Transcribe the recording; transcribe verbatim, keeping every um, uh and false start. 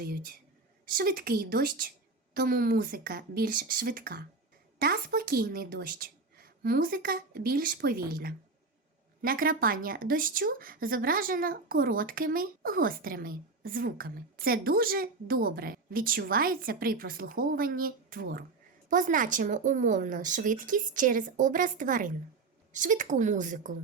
Швидкий дощ, тому музика більш швидка, та спокійний дощ, музика більш повільна. Накрапання дощу зображено короткими гострими звуками. Це дуже добре відчувається при прослуховуванні твору. Позначимо умовно швидкість через образ тварин. Швидку музику.